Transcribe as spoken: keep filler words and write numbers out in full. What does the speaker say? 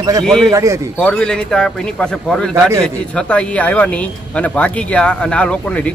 Four wheel ગાડી હતી, four wheel એની એની પાસે ફોર વ્હીલ ગાડી હતી, છતાં એ આવ્યા નહીં અને ભાગી ગયા અને આ લોકોને.